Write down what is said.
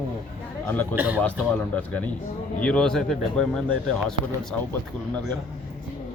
అందులో కొంచెం వాస్తవాలు ఉండొచ్చు. కానీ ఈ రోజు అయితే 70 మంది అయితే హాస్పిటల్ సాగు బతుకులు ఉన్నారు కదా.